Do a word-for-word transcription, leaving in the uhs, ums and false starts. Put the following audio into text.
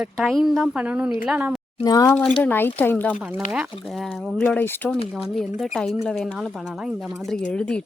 Time தான் பண்ணணும்னு இல்லை, ஆனால் நான் வந்து நைட் டைம் தான் பண்ணுவேன். அது உங்களோட இஷ்டம், நீங்கள் வந்து எந்த டைமில் வேணாலும் பண்ணலாம். இந்த மாதிரி எழுதிட்டு.